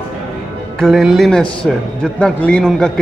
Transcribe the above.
Cleanliness से, जितना clean उनका।